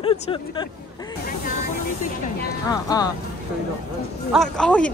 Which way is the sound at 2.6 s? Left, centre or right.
Centre.